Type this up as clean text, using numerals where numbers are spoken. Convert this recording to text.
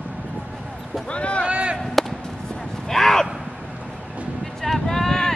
Runner! Out! Good job, Ryan.